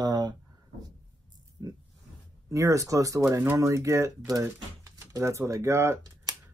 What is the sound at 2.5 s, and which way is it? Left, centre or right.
Speech, right.